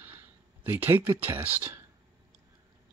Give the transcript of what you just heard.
They take the test.